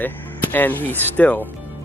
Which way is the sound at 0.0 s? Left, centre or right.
Left.